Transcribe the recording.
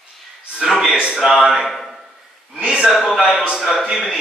S druge strane, ni za koga ilustrativniji.